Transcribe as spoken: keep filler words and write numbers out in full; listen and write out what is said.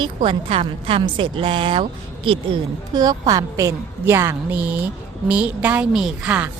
ที่ควรทำทำเสร็จแล้ว กิจอื่นเพื่อความเป็นอย่างนี้มิได้มีค่ะ